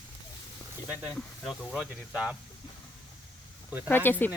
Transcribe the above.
กี่แป้นตัวนี้เราสูง173เปิด 170